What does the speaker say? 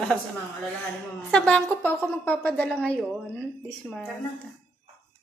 Si Mang, alalahanin mo, Mang. Sa bangko pa ako magpapadala ngayon. This month.